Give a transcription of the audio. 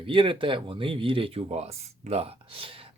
Вірите, вони вірять у вас. Да.